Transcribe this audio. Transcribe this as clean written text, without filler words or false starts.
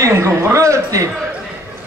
Urât!